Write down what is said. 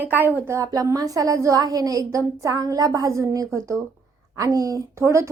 काय होतं, आपला मसाला जो आहे ना एकदम चांगला भाजून निघतो आणि थोडं.